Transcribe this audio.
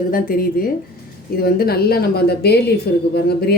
தான் தெரியுது. இது வந்து நல்லா நம்ம அந்த பே லீஃப் இருக்குது பாருங்கள், பிரியாணி.